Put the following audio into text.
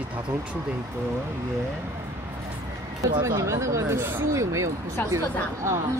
다 돌출돼 있고요. 이게. 你们那个书有没有？小册子啊。